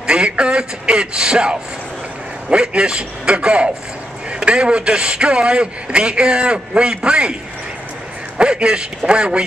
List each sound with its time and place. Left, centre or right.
0.0 s a man's voice: centre
8.4 s a man's voice: centre